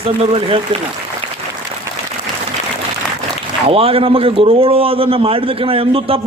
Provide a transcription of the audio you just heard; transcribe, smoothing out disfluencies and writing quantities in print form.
ಸಂದರ್ಭದಲ್ಲಿ ಹೇಳ್ತೀನಿ ನಾನು. ಅವಾಗ ನಮಗೆ ಗುರುಗಳು ಅದನ್ನು ಮಾಡಿದಕ್ಕೆ ನಾ ಎಂದೂ ತಪ್ಪು.